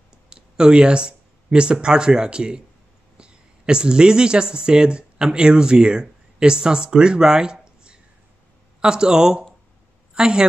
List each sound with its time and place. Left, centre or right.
0.3 s a woman's voice: centre